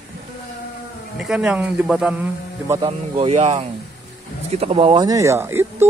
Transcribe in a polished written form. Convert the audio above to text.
Ini kan yang jembatan goyang. Terus kita ke bawahnya ya itu.